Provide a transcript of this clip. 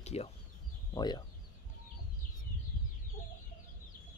Aqui, ó. Olha.